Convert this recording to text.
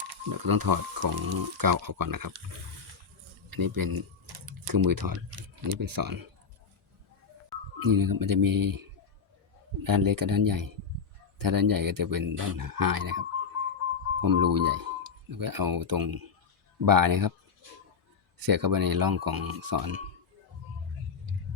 เราก็ต้องถอดของเก่าออกก่อนนะครับ อันนี้เป็นเครื่องมือถอด อันนี้เป็นสอน นี่นะครับมันจะมีด้านเล็กกับด้านใหญ่ ถ้าด้านใหญ่ก็จะเป็นด้านไฮนะครับผมรูใหญ่ แล้วก็เอาตรงบ่าเนี่ยครับ เสียบเข้าไปในร่องของสอน